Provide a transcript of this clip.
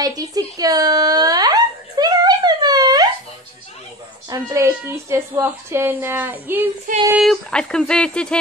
Ready to go. Say hi, Mama. And Blakey's just watching YouTube. I've converted him.